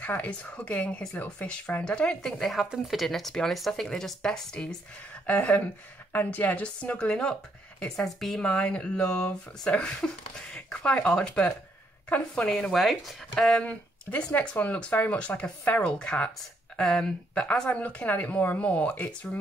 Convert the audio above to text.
Cat is hugging his little fish friend. I don't think they have them for dinner, to be honest. I think they're just besties. And yeah, just snuggling up. It says, be mine, love. So quite odd, but kind of funny in a way. This next one looks very much like a feral cat. But as I'm looking at it more and more, it's